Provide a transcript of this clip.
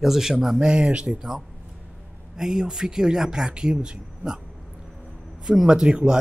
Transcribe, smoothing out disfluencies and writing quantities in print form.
Eles a chamar mestre e tal. Aí eu fiquei a olhar para aquilo assim, não. Fui-me matricular.